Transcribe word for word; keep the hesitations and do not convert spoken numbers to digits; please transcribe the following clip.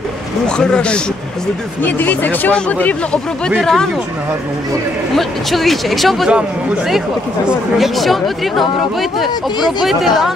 Ну хорошо. Ні, дивіться, якщо вам потрібно обробити рану, Дівчина гарно говорить. Ми- чоловіче, якщо вам потрібно тихо, якщо вам потрібно обробити, обробити рану.